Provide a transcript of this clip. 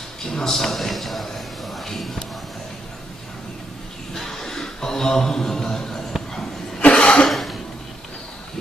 Kema sallayte ala İbrahim ve ala ali İbrahim inneke Hamidun Mecid. Allahümme barik ala Muhammed.